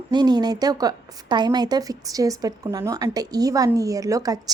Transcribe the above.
నేనైతే ఒక టైం అయితే ఫిక్స్ చేసి పెట్టుకున్నాను. అంటే ఈ 1 ఇయర్లో.